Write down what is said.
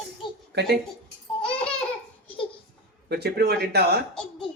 కట్టే. మరి చెప్పిన మాట వింటావా?